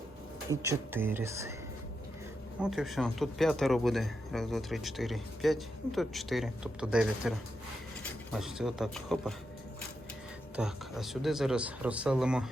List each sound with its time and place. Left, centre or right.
0.5 s speech: centre
2.6 s speech: centre
10.5 s speech: centre